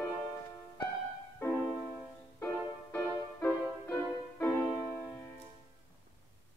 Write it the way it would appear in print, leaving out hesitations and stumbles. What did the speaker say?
(no speech)